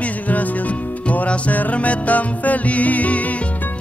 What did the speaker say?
Mis gracias por hacerme tan feliz.